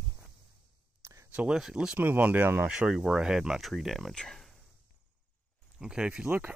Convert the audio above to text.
So let's move on down and I'll show you where I had my tree damage. Okay, if you look